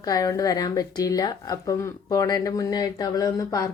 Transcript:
ആയതുകൊണ്ട് വരാൻ പറ്റിയില്ല. അപ്പം പോണതിന്റെ മുന്നേ ആയിട്ട് അവളെ ഒന്ന്.